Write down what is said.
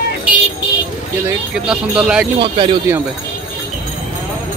ये देखिए कितना सुंदर लाइटनिंग बहुत प्यारी होती है यहाँ पे।